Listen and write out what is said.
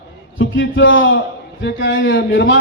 चुकीचं जे काही निर्माण.